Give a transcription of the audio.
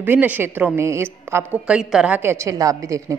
विभिन्न क्षेत्रों में इस आपको कई तरह के अच्छे लाभ भी देखने।